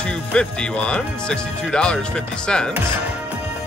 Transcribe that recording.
251, $62.50.